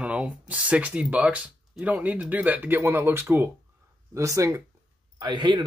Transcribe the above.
Don't know, 60 bucks. You don't need to do that to get one that looks cool. This thing, I hated.